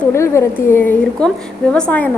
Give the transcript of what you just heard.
தொழில் விருத்தி இருக்கும், விவசாயம்.